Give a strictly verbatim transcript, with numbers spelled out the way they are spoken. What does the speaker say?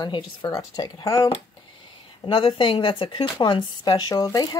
He just forgot to take it home. Another thing that's a coupon special, they have.